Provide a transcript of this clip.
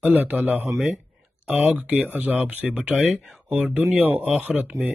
अल्लाह ताला हमें आग के अजाब से बचाए और दुनिया और आखिरत में।